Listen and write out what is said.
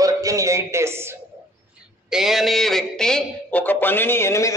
Work in 8 days. A అనే వ్యక్తి ఒక పనిని 8